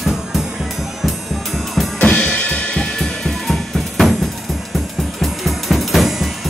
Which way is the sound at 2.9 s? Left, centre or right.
Centre.